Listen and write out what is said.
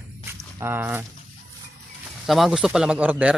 Sa mga gusto pala mag-order,